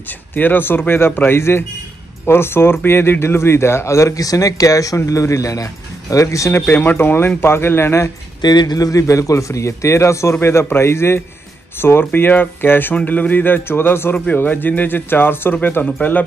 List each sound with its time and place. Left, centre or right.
0.3 s a man's voice: left
6.7 s speech: left
8.7 s a man's voice: left
14.1 s speech: left